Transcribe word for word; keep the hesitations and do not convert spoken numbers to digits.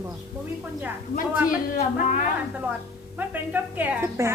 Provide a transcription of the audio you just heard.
บ่มีคนอยาก มันชินละ มัน มั้ง ผ่านตลอด มันเป็นกับแก่ คือแปล